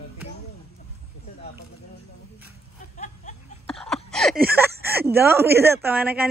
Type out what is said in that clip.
Dong, isa tawa na.